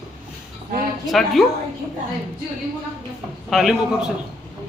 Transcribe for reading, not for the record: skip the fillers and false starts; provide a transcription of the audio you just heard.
શાક ગયું? હા, લીંબુ ખપશે.